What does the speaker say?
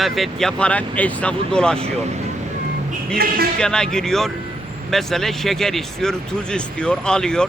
Kıyafet yaparak esnafı dolaşıyor. Bir dükkana giriyor, mesela şeker istiyor, tuz istiyor, alıyor.